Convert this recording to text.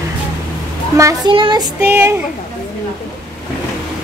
मासी नमस्ते।